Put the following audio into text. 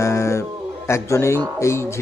একজনেই এই।